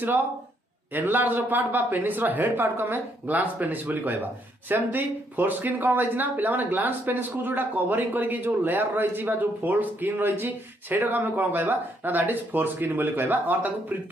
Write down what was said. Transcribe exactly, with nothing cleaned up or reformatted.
ର ଏନଲାର୍ଜ ପାର୍ଟ ବା ପେନିସର ହେଡ୍ ପାର୍ଟକୁ ଆମେ ଗ୍ଲାନ୍ସ ପେନିସ୍ ବୋଲି କହିବା। ସେମିତି ଫୋରସ୍କିନ୍ କ'ଣ ରହିଛି ନା ପିଲାମାନେ, ଗ୍ଲାନ୍ସ ପେନିସକୁ ଯୋଉଟା କଭରିଂ କରିକି ଯୋଉ ଲେୟାର ରହିଛି ବା ଯୋଉ ଫୋଲ୍ଡ ସ୍କିନ୍ ରହିଛି, ସେଇଟାକୁ ଆମେ କ'ଣ କହିବା ନା that is four skin ବୋଲି କହିବା, ଅର୍ ତାକୁ।